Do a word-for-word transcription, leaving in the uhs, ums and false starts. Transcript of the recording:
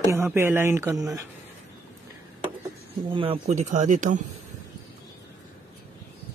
यहाँ पे अलाइन करना है, वो मैं आपको दिखा देता हूँ।